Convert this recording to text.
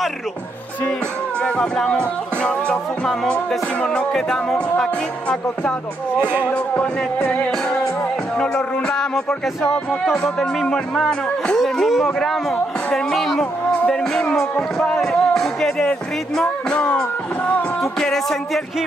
Sí, luego hablamos, nos lo fumamos, decimos nos quedamos aquí acostados, con este mi hermano. Nos lo rulamos porque somos todos del mismo hermano, del mismo gramo, del mismo compadre. ¿Tú quieres el ritmo? No. ¿Tú quieres sentir el hip?